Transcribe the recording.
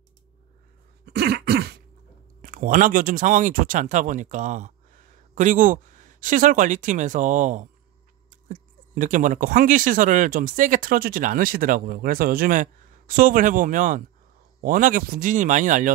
워낙 요즘 상황이 좋지 않다 보니까, 그리고 시설관리팀에서 이렇게 뭐랄까 환기시설을 좀 세게 틀어주질 않으시더라고요. 그래서 요즘에 수업을 해보면 워낙에 분진이 많이 날려.